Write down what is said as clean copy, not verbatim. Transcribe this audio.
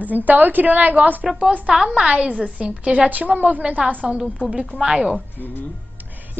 Então eu queria um negócio pra postar mais, assim, porque já tinha uma movimentação de um público maior. Uhum.